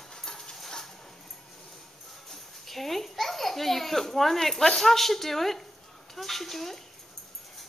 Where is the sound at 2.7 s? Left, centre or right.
Centre.